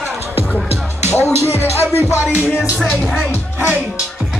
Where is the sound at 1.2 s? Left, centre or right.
Right.